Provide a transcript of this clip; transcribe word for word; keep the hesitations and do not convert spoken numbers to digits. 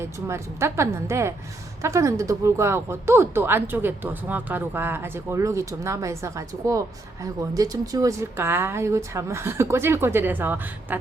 주말에 좀 닦았는데 닦았는데도 불구하고 또 또 안쪽에 또 송화가루가 아직 얼룩이 좀 남아 있어 가지고 아이고 언제쯤 지워질까, 아이고 참 꼬질꼬질해서.